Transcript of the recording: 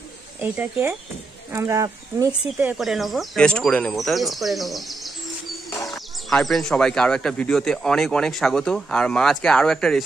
এইটাকে আমরা মিক্সিতে করে নেবো, পেস্ট করে নেবো, তাই তো? পেস্ট করে নেবো। হাই ফ্রেন্ড, সবাইকে আরো একটা ভিডিওতে অনেক অনেক স্বাগত। আর মা আজকে আরো একটা